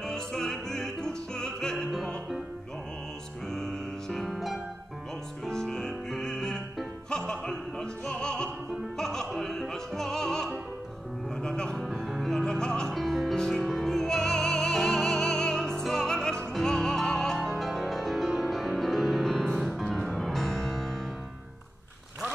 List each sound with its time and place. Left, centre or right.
0.0 s opera: centre
3.5 s music: centre
11.8 s music: centre